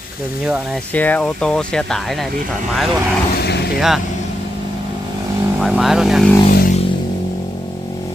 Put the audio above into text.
Đường nhựa này, xe ô tô, xe tải này đi thoải mái luôn anh chị ha. Thoải mái luôn nha.